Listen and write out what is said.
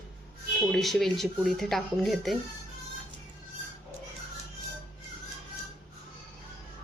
थोडीशी वेलची पूड इथे टाकून घेते.